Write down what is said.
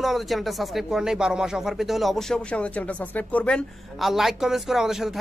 আমাদের চ্যানেলটা সাবস্ক্রাইব করেন নাই, 12 মাস অফার পেতে হলে অবশ্যই অবশ্যই আমাদের চ্যানেলটা সাবস্ক্রাইব করবেন আর লাইক কমেন্টস করে আমাদের সাথে।